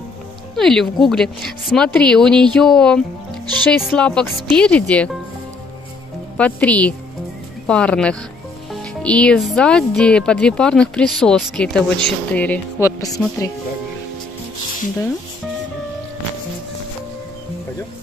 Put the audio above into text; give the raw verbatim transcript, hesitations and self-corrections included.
Ну или в гугле. Смотри, у нее шесть лапок спереди, по три парных. И сзади по две парных присоски, итого четыре. Вот, посмотри. Да? Пойдем?